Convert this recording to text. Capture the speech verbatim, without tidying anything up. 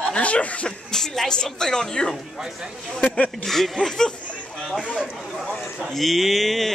You should something on you. Yeah.